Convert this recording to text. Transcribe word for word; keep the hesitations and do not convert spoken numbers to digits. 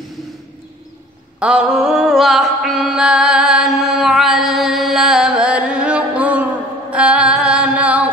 الرحمن علم القرآن.